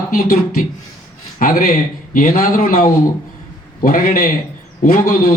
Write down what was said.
ಆತ್ಮತೃಪ್ತಿ. ಆದರೆ ಏನಾದರೂ ನಾವು ಹೊರಗಡೆ ಹೋಗೋದು.